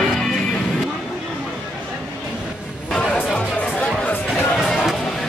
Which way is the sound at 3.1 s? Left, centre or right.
Centre.